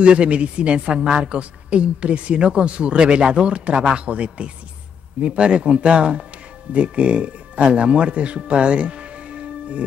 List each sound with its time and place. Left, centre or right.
0.0 s a woman's voice: right